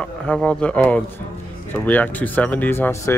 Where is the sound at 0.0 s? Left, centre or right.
Centre.